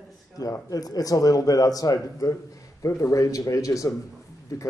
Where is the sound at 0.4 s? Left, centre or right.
Left.